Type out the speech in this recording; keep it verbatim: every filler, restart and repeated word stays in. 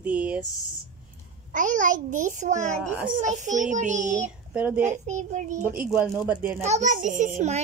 This. I like this one. This is Yeah, as a my freebie. Favorite. Pero they're My favorite. Dol igual, no? But they're not the How about this is same. Mine?